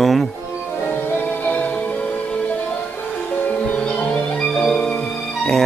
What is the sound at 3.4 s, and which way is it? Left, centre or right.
Music, left.